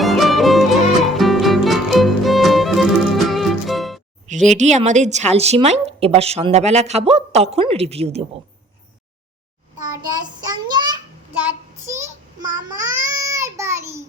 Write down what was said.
Ready আমাদের ঝাল সিমাই। এবার সন্ধ্যাবেলা খাবো, তখন রিভিউ দেবো। দাদার সঙ্গে যাচ্ছি মামার বাড়ি।